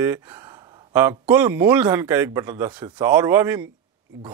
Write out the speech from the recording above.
कुल मूलधन का 1/10 हिस्सा, और वह भी।